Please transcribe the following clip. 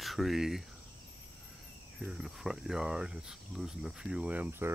Tree here in the front yard. It's losing a few limbs there.